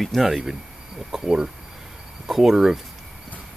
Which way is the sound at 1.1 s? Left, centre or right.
Centre.